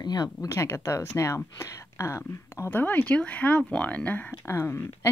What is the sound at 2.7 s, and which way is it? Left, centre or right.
Speech, left.